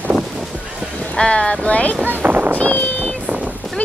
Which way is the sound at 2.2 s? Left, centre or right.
Right.